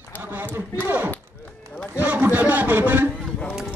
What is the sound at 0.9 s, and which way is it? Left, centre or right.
A man's voice, right.